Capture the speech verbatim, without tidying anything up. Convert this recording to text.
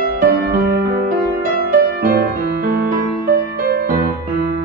(no speech)